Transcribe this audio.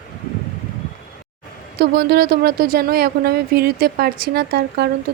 তো বন্ধুরা, তোমরা তো জানোই এখন আমি ভিডিওতে পারছি না, তার কারণ তো।